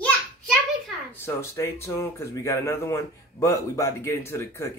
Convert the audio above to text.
Yeah, shopping time. So stay tuned because we got another one, but we about to get into the cooking.